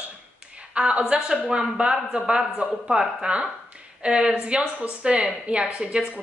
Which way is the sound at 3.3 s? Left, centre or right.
Right.